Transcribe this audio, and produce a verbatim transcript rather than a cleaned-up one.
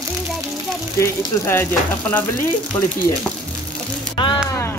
Okey, itu sahaja. Siapa nak beli, boleh P M. Ah.